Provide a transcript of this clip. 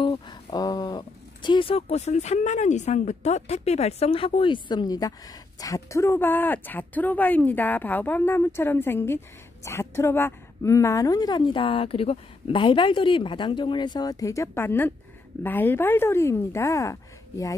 채소꽃은 3만원 이상부터 택배 발송하고 있습니다. 자트로바입니다. 바오밥나무처럼 생긴 자트로바 만원이랍니다. 그리고 말발도리 마당정원에서 대접받는 말발도리입니다. 이 아이.